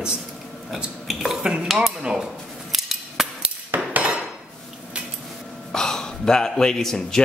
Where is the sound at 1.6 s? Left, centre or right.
Centre.